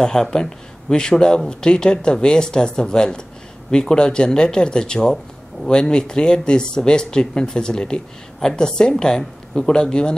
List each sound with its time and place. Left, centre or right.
0.0 s speech: centre